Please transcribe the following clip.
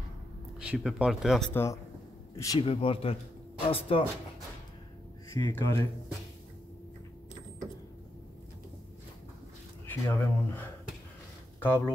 Și pe partea asta și pe partea asta, fiecare. Și avem un cablu.